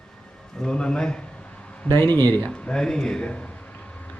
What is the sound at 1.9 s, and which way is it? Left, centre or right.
Speech, left.